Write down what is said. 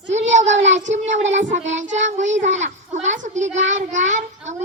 सूर्य उगवला, चिमण्या उडाल्या, सगळ्यांच्या आंघोळी झाला, हवा सुटली गार गार.